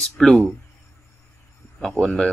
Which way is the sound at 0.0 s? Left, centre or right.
Centre.